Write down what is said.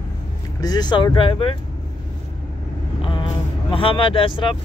This is our driver, Muhammad Ashraf.